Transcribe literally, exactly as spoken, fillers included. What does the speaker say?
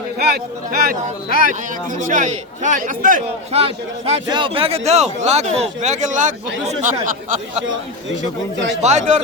ষাট ষাট ষাট ষাট ষাট আস্তে ষাট ষাট। দাও ব্যাগে দাও, লাগবো ব্যাগে লাগবো। দুশো ষাট। ভাই।